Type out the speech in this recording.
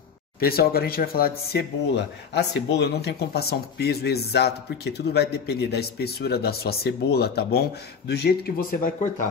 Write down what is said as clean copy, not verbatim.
Pessoal, agora a gente vai falar de cebola. A cebola eu não tenho como passar um peso exato, porque tudo vai depender da espessura da sua cebola, tá bom? Do jeito que você vai cortar.